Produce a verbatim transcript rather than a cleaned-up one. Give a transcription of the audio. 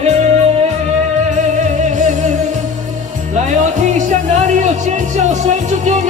来哦，听一下哪里有尖叫声就丢。